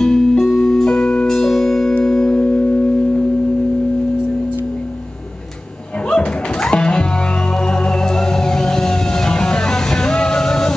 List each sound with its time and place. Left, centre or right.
0.0 s music: centre
6.0 s music: left